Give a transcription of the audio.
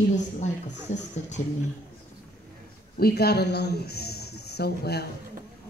Was like a sister to me. We got along so well.